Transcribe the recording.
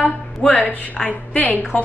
Which I think,